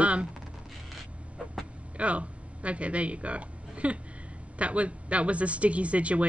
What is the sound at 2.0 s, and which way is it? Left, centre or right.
Speech, right.